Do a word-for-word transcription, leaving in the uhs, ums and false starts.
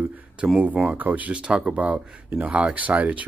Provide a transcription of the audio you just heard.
To move on, Coach. Just talk about, you know, how excited you